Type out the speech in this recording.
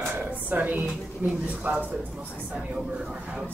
Sunny. I mean, there's clouds, but it's mostly sunny over our house.